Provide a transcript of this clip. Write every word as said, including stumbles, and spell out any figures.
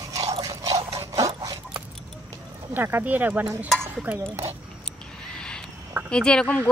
ঢাকা দিয়ে রাখবা, নাহলে শুকায় যাবে। এই যে এরকম।